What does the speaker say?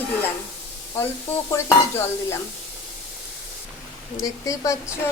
দিলাম, অল্প করে কিন্তু জল দিলাম। দেখতেই পাচ্ছ।